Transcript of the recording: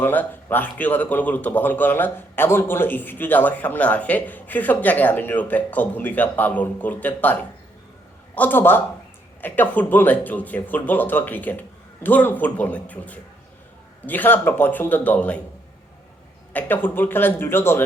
না, রাষ্ট্রীয়ভাবে কোনো গুরুত্ব বহন করে না, এমন কোনো ইস্যু যদি আমার সামনে আসে, সেসব জায়গায় আমি নিরপেক্ষ ভূমিকা পালন করতে পারি। অথবা একটা ফুটবল ম্যাচ চলছে, ফুটবল অথবা ক্রিকেট, ধরুন ফুটবল ম্যাচ চলছে, যেখানে আপনার পছন্দের দল নাই, একটা ফুটবল খেলায় দুটো দলের।